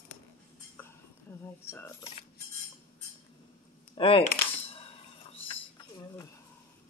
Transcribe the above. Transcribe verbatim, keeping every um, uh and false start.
I like that. All right.